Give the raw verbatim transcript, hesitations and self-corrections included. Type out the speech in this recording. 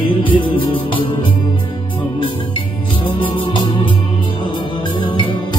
दिल को हमने समझाया।